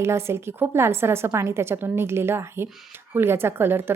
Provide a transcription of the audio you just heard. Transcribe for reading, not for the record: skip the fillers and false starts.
असेल की खूप लालसर असं पाणी त्याच्यातून निघलेलं आहे. हुलग्याचा कलर तर.